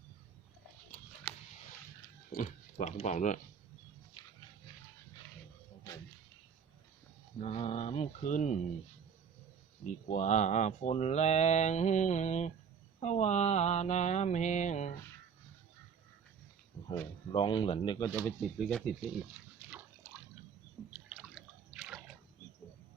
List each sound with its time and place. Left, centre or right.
2.3 s speech: left
7.3 s speech: left
9.8 s speech: left
17.3 s speech: left
18.3 s speech: centre
20.9 s drip: centre